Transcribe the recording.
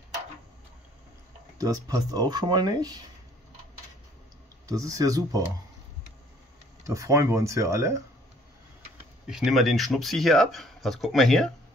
Das passt auch schon mal nicht. Das ist ja super. Da freuen wir uns ja alle. Ich nehme mal den Schnupsi hier ab. Was, guck mal hier.